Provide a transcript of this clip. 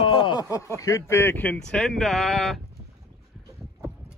Could be a contender.